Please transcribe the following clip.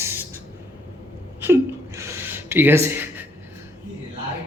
ঠিক আছে।